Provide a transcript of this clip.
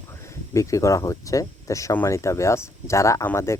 বিক্রি করা হচ্ছে। তো সম্মানিত ব্যাস, যারা আমাদের